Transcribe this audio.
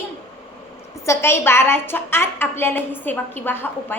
सकाळी 12च्या आत आपल्याला ही सेवा किंवा हा उपाय.